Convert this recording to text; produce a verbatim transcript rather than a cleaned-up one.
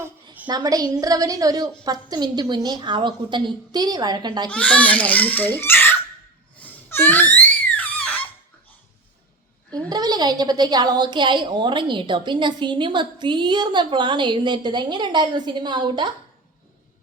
നമ്മുടെ ഇന്റർവെല്ലിന് ഒരു പത്ത് മിനിറ്റ് മുന്നേ ആവക്കൂട്ടൻ ഇത്തിരി വഴക്കുണ്ടാക്കിയപ്പോൾ ഞാൻ ഇറങ്ങിപ്പോയി. പിന്നെ ഇന്റർവെല് കഴിഞ്ഞപ്പോഴത്തേക്ക് ആൾ ഓക്കെ ആയി ഉറങ്ങി കേട്ടോ. പിന്നെ സിനിമ തീർന്നപ്പോഴാണ് എഴുന്നേറ്റത്. എങ്ങനെ ഉണ്ടായിരുന്നു സിനിമ ആവൂട്ടാ?